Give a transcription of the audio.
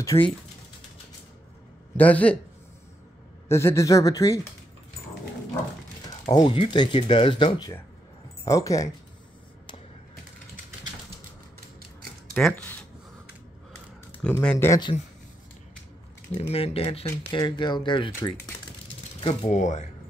A treat? Does it? Does it deserve a treat? Oh, you think it does, don't you? Okay. Dance. Little man dancing. Little man dancing. There you go. There's a treat. Good boy.